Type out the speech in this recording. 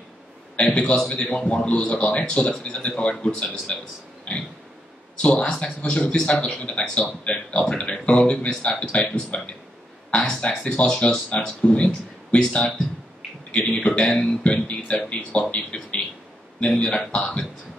Right? Because they don't want to lose out on it, so that's the reason they provide good service levels, right? So as TaxiForSure, if we start working with the taxi operator, right, probably we may start with 5 trips per day. As Taxi for Sure starts growing, we start getting it to 10, 20, 30, 40, 50. Then we are at par with.